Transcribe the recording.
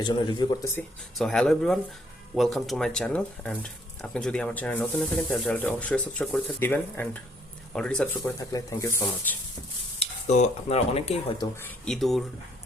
জন্য রিভিউ করতেছি। So hello everyone, welcome to my channel. And আপনি যদি আমার চ্যানেল নতুন হয়ে থাকেন, তাহলে চ্যানেলটা অবশ্যই সাবস্ক্রাইব করে দিবেন, and already subscribe করে থাকলে thank you so much. তো আপনারা অনেকেই হয়তো ইঁদুর